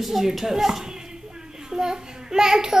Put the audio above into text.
This is your toast.